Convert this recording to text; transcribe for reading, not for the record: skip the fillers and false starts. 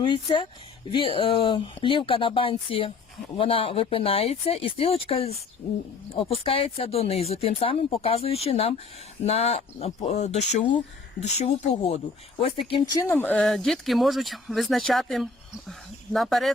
Плівка на банці, вона випинається і стрілочка опускається донизу, тим самим показуючи нам на дощову погоду. Ось таким чином дітки можуть визначати наперед.